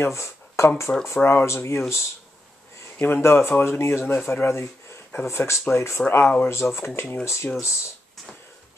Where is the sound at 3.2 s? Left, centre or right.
Left.